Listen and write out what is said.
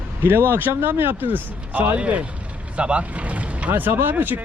Pilavı akşamdan mı yaptınız Salih Bey? Sabah. Ha, sabah mı çıktı?